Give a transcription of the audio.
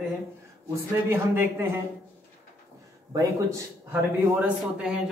हैं। उसमें भी हम देखते हैं भाई कुछ हर्बीवोरस होते हैं।